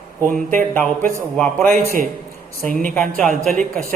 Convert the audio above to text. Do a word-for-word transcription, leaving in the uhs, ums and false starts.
कोणते डावपेच वापरायचे, सैनिकांच्या हालचाली कशा.